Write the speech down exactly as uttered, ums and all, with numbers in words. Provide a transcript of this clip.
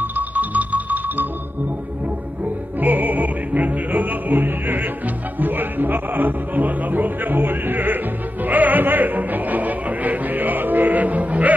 Oh, dipende dalla moglie, soltanto dalla propria moglie, e bella e piace.